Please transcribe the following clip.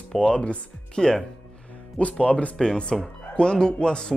Pobres, que é: os pobres pensam, quando o assunto